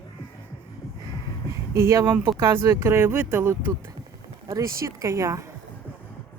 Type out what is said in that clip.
І я вам показую краєвид, але тут решітка я.